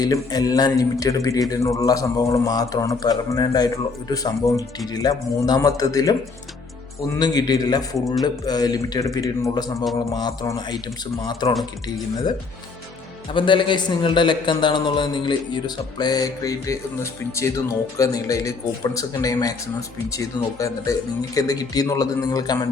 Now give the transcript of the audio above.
എല്ലാം ലിമിറ്റഡ് പീരീഡിനുള്ള സംഭവങ്ങൾ മാത്രമാണ്. പെർമനന്റ് ആയിട്ടുള്ള ഒരു സംഭവം കിട്ടിയിട്ടില്ല. മൂന്നാമത്തതിലും ഒന്നും കിട്ടിയിട്ടില്ല. ഫുള്ള് ലിമിറ്റഡ് പീരീഡിനുള്ള സംഭവങ്ങൾ മാത്രമാണ്, ഐറ്റംസ് മാത്രമാണ് കിട്ടിയിരിക്കുന്നത്. അപ്പോൾ എന്തായാലും ഗൈസ്, നിങ്ങളുടെ ലക്ക് എന്താണെന്നുള്ളത് നിങ്ങൾ ഈ ഒരു സപ്ലൈ ക്രേറ്റ് ഒന്ന് സ്പിൻ ചെയ്ത് നോക്കുക. നിങ്ങളുടെ കയ്യിൽ കൂപ്പൺസ് ഒക്കെ ഉണ്ടെങ്കിൽ മാക്സിമം സ്പിൻ ചെയ്ത് നോക്കുക. എന്നിട്ട് നിങ്ങൾക്ക് എന്ത് കിട്ടിയെന്നുള്ളത് നിങ്ങൾ കമൻറ്റ്.